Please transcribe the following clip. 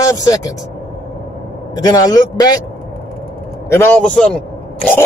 Seconds. And then I look back, and all of a sudden,